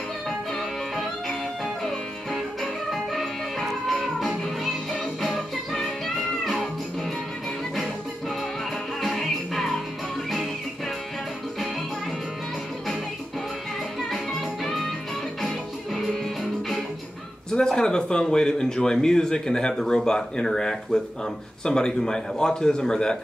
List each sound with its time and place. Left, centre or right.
0.5 s music: centre
9.0 s music: centre
14.1 s music: centre
17.5 s speech: centre